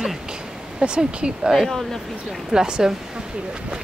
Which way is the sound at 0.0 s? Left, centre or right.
Centre.